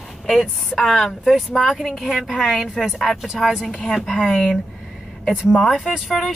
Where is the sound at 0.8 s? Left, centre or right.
Centre.